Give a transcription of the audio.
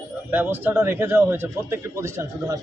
ব্যবস্থাটা রেখে যাওয়া হয়েছে প্রত্যেকটি প্রতিষ্ঠান, শুধু।